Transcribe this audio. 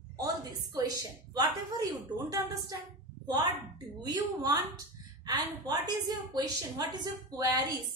All these questions, whatever you don't understand, what do you want and what is your question, what is your queries.